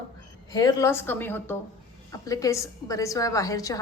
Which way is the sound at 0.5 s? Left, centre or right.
Centre.